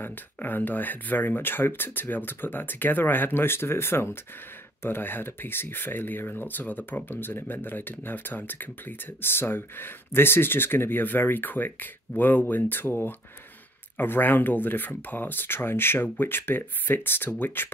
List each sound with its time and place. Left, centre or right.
0.0 s speech: left